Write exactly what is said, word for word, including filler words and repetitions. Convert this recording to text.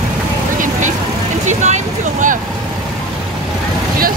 Freaking face, and she's not even to the left. She does.